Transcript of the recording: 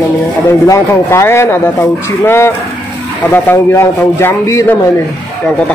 Ada yang bilang tahu kain, ada tahu Cina, ada tahu bilang tahu Jambi namanya. Yang kotak.